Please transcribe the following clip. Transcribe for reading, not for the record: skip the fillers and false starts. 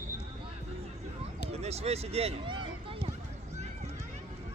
Денис, швидше, Деня.